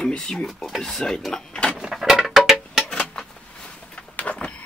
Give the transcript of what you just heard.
Let me see the other side now.